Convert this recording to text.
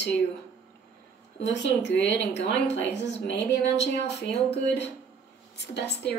To looking good and going places, maybe eventually I'll feel good. It's the best theory.